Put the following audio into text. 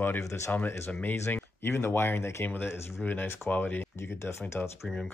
Quality of this helmet is amazing. Even the wiring that came with it is really nice quality. You could definitely tell it's premium.